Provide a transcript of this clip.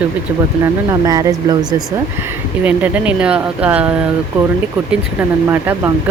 చూపించబోతున్నాను నా marriage blouses. ఇవేంటంటే నేను కోరుండి కుట్టించుకున్నాను అనమాట. బంక్.